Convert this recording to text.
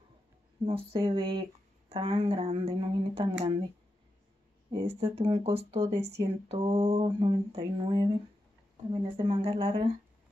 No se ve tan grande, no viene tan grande. Esta tuvo un costo de 199. También es de manga larga.